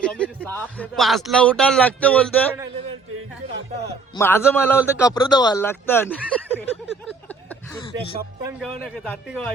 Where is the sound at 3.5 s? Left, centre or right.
Right.